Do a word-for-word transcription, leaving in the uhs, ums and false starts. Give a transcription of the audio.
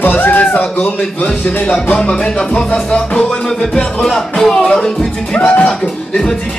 Pas gérer sa gomme, elle veut gérer la gomme, amène la France à Sarko, elle me fait perdre la peau. Alors une pute, une pipe à craque, les petits qui